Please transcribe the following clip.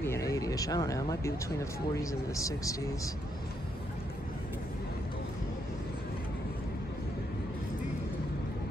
An 80-ish. I don't know. It might be between the 40s and the 60s.